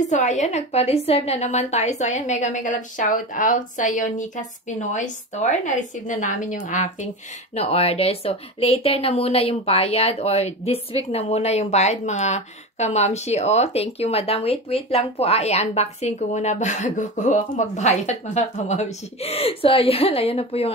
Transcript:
So, ayan, nagpa-reserve na naman tayo. So, ayan, mega mega love shout out sa iyo, Nica's Pinoy Store. Na-receive na namin yung aking na-order. So, later na muna yung bayad or this week na muna yung bayad, mga kamamshi. Oh, thank you, madam. Wait, wait lang po. Ah, i-unboxing ko muna bago ko ako magbayad, mga kamamshi. So, ayan na po yung